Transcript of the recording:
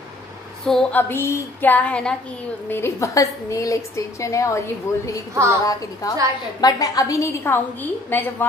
सो अभी क्या है ना कि मेरे पास नेल एक्सटेंशन है और ये बोल रही है कि तुम लगा के दिखाओ, बट मैं अभी नहीं दिखाऊंगी, मैं जब वहाँ।